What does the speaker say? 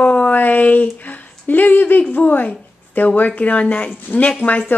Boy. Love you, big boy. Still working on that neck muscle.